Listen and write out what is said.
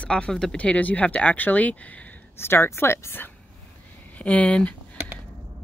Off of the potatoes, you have to actually start slips. And